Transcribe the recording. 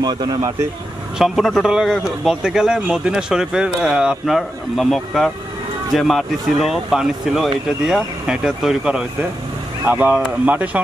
ময়দানের মাটি সম্পূর্ণ টোটাল বলতে গেলে মদিনা শরীফের আপনার মক্কার যে মাটি ছিল, পানি ছিল, এইটা দিয়ে এটা তৈরি করা হয়েছে। আবার মাটি।